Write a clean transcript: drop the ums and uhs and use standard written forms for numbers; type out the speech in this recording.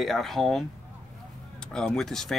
At home with his family.